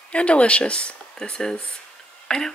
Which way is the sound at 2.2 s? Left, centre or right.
Centre.